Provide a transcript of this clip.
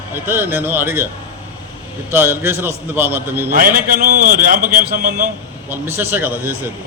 అయితే నేను అడిగా, ఇట్లా ఎలిగేషన్ వస్తుంది బాగా మీ మీద. ఆయనకను ర్యాంపుకి ఏం సంబంధం? వాళ్ళ మిస్సెస్సే కదా చేసేది.